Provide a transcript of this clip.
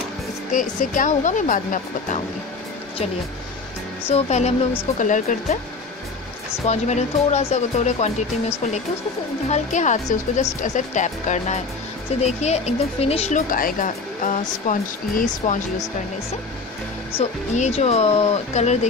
इससे क्या होगा मैं बाद में आपको बताऊंगी। चलिए, सो पहले हम लोग इसको कलर करते हैं। स्पॉन्ज में थोड़ा सा थोड़े क्वांटिटी में उसको लेके उसको हल्के हाथ से उसको जस्ट ऐसे टैप करना है। तो देखिए एकदम फिनिश लुक आएगा ये स्पॉन्ज यूज़ करने से। सो ये जो कलर।